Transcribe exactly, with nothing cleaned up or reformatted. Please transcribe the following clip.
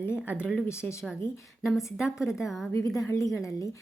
ಅದರಲ್ಲೂ ವಿಶೇಷವಾಗಿ ನಮ್ಮ ಸಿದ್ದಾಪುರದ ವಿವಿಧ ಹಳ್ಳಿಗಳಲ್ಲಿ.